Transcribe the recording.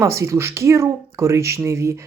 Мав світлу шкіру, коричневі.